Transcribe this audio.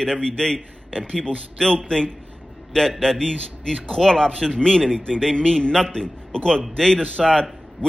Every day, and people still think that these call options mean anything. They mean nothing because they decide.